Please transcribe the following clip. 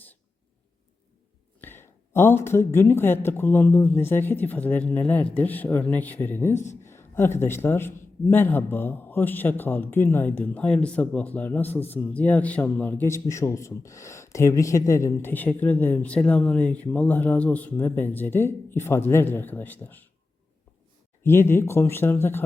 6. Günlük hayatta kullandığınız nezaket ifadeleri nelerdir? Örnek veriniz. Arkadaşlar merhaba, hoşça kal, günaydın, hayırlı sabahlar, nasılsınız, iyi akşamlar, geçmiş olsun, tebrik ederim, teşekkür ederim, selamünaleyküm, Allah razı olsun ve benzeri ifadelerdir arkadaşlar. 7. Komşularımıza